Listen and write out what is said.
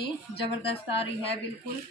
ज़बरदस्त आ रही है बिल्कुल।